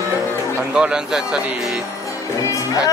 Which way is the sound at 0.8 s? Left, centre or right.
Centre.